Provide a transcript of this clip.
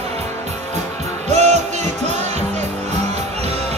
Don't think twice, it's all right.